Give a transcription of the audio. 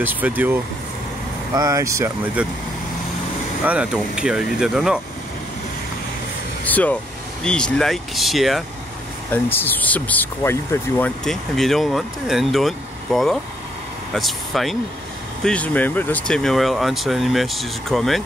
This video? I certainly didn't. And I don't care if you did or not. So, please like, share, and subscribe if you want to. If you don't want to, then don't bother. That's fine. Please remember, it does take me a while to answer any messages or comments.